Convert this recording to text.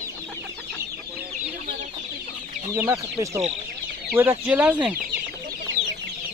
20 45 tovuq. Bu yerdagi jo'jalaringiz?